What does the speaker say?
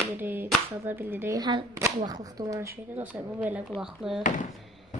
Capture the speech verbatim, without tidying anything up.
bilirik, qısalda bilirik. Hər qulaqlıqda olan şeydir dostlar. Bu belə qulaqlıq.